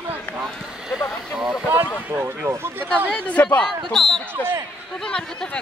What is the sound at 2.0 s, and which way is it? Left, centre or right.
Speech, right.